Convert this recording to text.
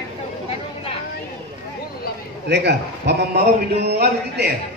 Leka, pamamma bang mido anu tite.